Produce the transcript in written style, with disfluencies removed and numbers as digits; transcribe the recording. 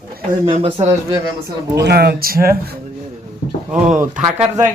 Member sir আসবে, member sir বউ। আচ্ছা, ও থাকার জায়গা।